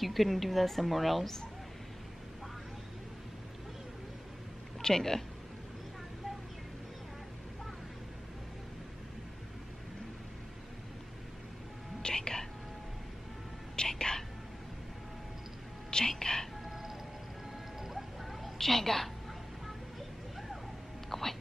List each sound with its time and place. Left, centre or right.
0.0 s a woman's voice: centre
4.8 s a woman's voice: centre
12.0 s whispering: left
13.7 s whispering: left
16.1 s whispering: left
18.6 s a woman's voice: centre
21.1 s a sound: centre